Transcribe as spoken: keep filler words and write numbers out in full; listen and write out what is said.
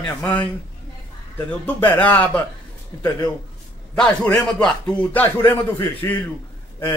Minha mãe, entendeu? Do Beraba, entendeu? Da Jurema do Arthur, da Jurema do Virgílio.